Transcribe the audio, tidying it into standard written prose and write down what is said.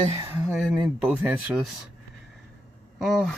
I need both hands for this. Oh,